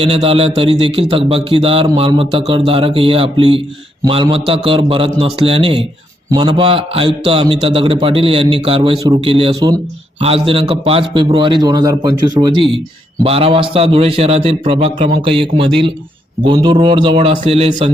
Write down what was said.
देण्यात आल्या तरी देखील थकबाकीदार मालमत्ता करधारक हे आपली मालमत्ता कर भरत नसल्याने मनपा आयुक्त अमिता दगडे पाटील यांनी कारवाई सुरू केली असून आज दिनांक 5 फेब्रुवारी 2025 रोजी 12 वाजता धुळे शहरातील प्रभाग क्रमांक 1 मधील गोंदूर रोड जवळ असलेले.